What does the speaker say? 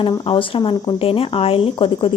మనం అవసరం అనుకుంటేనే ఆయిల్ని కొద్ది కొద్దిగా.